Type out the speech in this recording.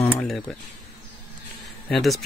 Le kue.